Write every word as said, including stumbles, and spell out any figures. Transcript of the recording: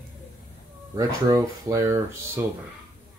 Retro Flare Silver.